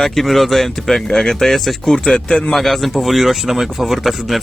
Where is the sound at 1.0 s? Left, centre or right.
Centre.